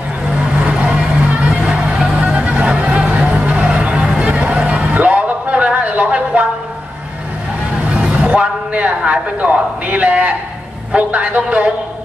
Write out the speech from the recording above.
รอสักครู่นะฮะเดี๋ยวรอให้ควันเนี่ยหายไปก่อนนี่แหละพวกนายต้องดม